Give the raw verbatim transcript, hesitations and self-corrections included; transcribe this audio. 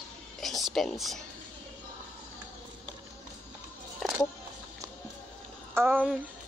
It spins. That's cool. Um.